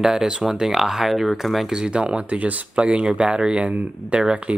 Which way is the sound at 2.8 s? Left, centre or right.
Right.